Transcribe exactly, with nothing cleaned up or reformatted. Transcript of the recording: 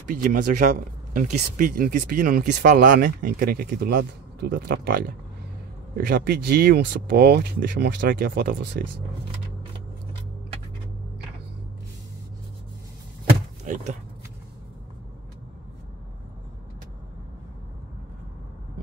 Pedir, mas eu já eu não quis pedir, não quis pedir não, não quis falar, né? A encrenca aqui do lado, tudo atrapalha. Eu já pedi um suporte, deixa eu mostrar aqui a foto a vocês. Eita.